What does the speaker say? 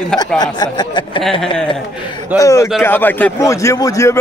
Na praça. Ô, caba aqui. Bom dia, meu.